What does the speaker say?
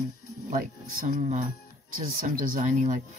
like some designy like